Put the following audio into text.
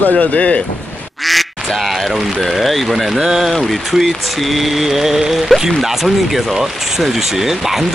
다녀야 돼. 자, 여러분들, 이번에는 우리 트위치의 김나성님께서 추천해주신 만두.